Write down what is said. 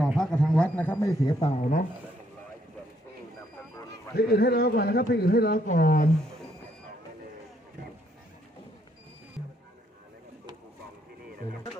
พระกับทางวัดนะครับ ไม่เสียเปล่าเนาะ ที่อื่นให้รอก่อนนะครับที่อื่นให้รอก่อน